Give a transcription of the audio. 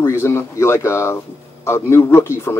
Reason you like a new rookie from